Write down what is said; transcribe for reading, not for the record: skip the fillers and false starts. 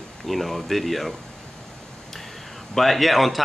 you know, a video. But yeah, on top.